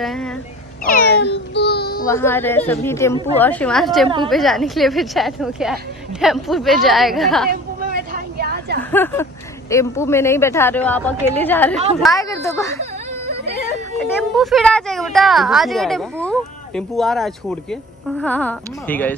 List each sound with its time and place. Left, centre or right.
0.0 s a woman's voice: centre
0.8 s meow: left
2.0 s a woman's voice: centre
7.8 s a sound: right
8.9 s speech: centre
13.9 s a woman's voice: centre